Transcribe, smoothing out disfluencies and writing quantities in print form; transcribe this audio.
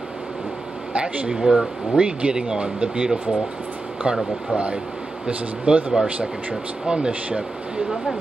Actually, we're re-getting on the beautiful Carnival Pride. This is both of our second trips on this ship.